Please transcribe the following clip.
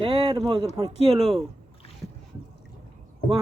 এর মধ্যে ফোন কি হলো?